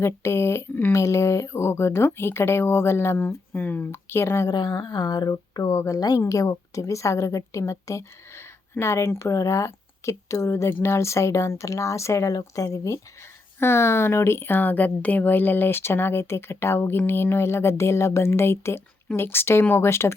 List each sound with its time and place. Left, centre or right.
0.0 s speech: left
4.4 s speech: left
12.3 s speech: left